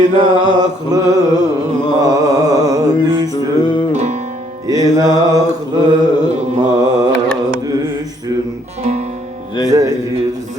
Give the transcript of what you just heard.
Yine aklıma düştü, yine aklıma düştün. Zehir.